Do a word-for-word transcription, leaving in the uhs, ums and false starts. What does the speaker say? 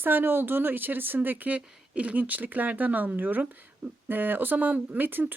Efsane olduğunu içerisindeki ilginçliklerden anlıyorum. Ee, o zaman metin.